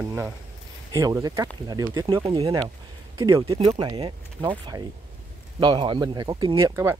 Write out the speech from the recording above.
Mình hiểu được cái cách là điều tiết nước nó như thế nào. Cái điều tiết nước này ấy, nó phải đòi hỏi mình phải có kinh nghiệm các bạn.